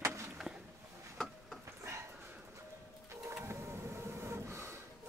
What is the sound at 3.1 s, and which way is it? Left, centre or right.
Printer, right.